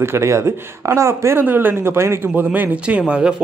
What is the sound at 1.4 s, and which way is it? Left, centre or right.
Speech, right.